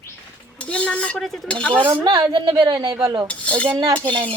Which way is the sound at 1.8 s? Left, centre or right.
Right.